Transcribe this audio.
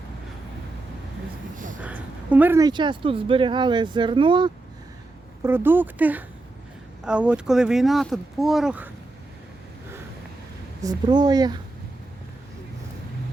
У мирний час тут зберігали зерно, продукти, а от коли війна, тут порох, зброя.